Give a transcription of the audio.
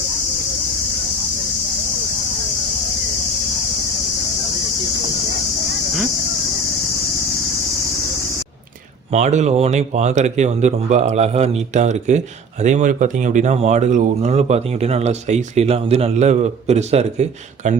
மாடுகள் ஒவ்வொன்றையும் பார்க்குறக்கே வந்து ரொம்ப அழகாக நீட்டாக இருக்குது. அதே மாதிரி பார்த்திங்க அப்படின்னா மாடுகள் ஒன்று ஒன்று பார்த்திங்க அப்படின்னா நல்லா சைஸ்லாம் வந்து நல்லா பெருசாக இருக்குது.